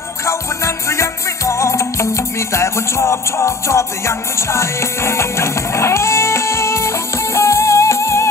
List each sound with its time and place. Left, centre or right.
0.2 s music: left